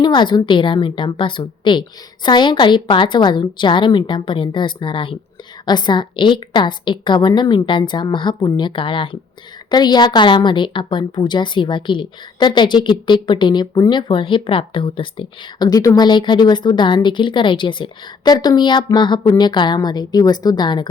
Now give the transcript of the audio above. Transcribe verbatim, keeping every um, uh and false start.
वाजून तेरा मिनिटांपासून ते सायंकाळी पाच वाजून चार मिनिटांपर्यंत असणार आहे. असा एक तास एकावन्न मिनिटांचा महापुण्य काळ आहे. तर या काळामध्ये आपण पूजा सेवा केली तर त्याचे कित्येक पटीने पुण्यफळ हे प्राप्त होत असते. अगदी तुम्हाला एखादी वस्तू दान देखील करायची असेल तर तुम्ही या महापुण्य काळामध्ये ती वस्तू दान.